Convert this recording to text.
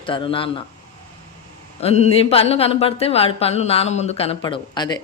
నాన్న. నీ పనులు కనపడితే వాడి పనులు నాన్న ముందు కనపడవు. అదే.